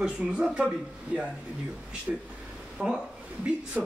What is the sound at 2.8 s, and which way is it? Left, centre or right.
Speech, centre.